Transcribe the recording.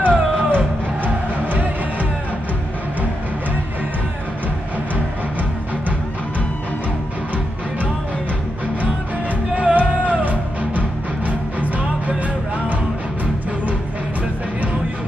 Yeah, yeah. Yeah, yeah. And all we gonna do is walk around to catch us, you know you.